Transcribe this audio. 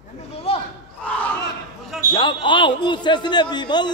Ya ah bu sesine bir vallahi.